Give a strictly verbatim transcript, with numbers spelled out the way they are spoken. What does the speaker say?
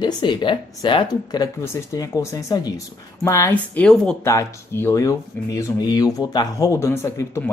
D C, né? Certo? Quero que vocês tenham consciência disso. Mas eu vou estar aqui, eu, eu mesmo, eu vou estar rodando essa criptomoeda.